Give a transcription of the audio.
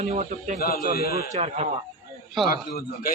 पाणी वाटप टँकर चालू आहे, रोज चार खेपा. 8 दिवस झाले.